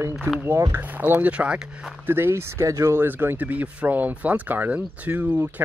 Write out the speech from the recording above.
To walk along the track. Today's schedule is going to be from Pflanzgarten to